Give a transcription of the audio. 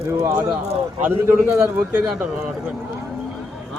నువ్వు అడుగు దాన్ని ఓకే అంటారు.